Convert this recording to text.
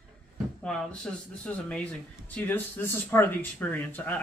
Wow, this is amazing. See, this is part of the experience.